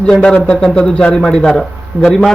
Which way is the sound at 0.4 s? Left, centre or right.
Centre.